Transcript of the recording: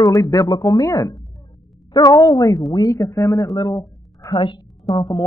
Truly biblical men. They're always weak, effeminate little hushed sophomore.